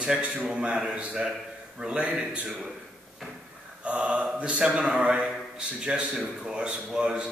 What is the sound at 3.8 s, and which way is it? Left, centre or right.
A man's voice, right.